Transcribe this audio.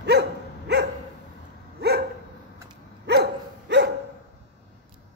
(no speech)